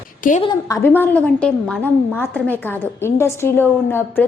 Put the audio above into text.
కేవలం అభిమానులు అంటే మనం మాత్రమే కాదు, ఇండస్ట్రీలో ఉన్న